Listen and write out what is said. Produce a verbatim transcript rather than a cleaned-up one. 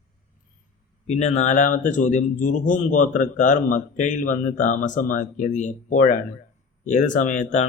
പിന്നെ നാലാമത്തെ ചോദ്യം, ജുർഹൂം ഗോത്രക്കാർ മക്കയിൽ വന്ന് താമസമാക്കിയത് എപ്പോഴാണ്? ഏത് സമയത്താണ്?